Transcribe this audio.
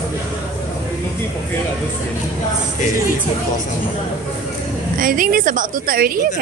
I think this is about 2/3 already. You